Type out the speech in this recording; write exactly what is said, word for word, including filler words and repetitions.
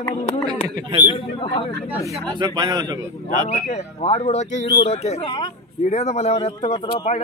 వాడు కూడా ఓకే, ఈడు కూడా ఓకే. ఈడేదో మళ్ళీ ఎవరు ఎత్తగొత్తడో.